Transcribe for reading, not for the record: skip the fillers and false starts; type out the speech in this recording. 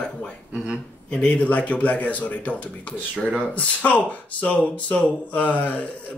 Black and white. Mm-hmm. And they either like your black ass or they don't, to be clear. Straight up. So.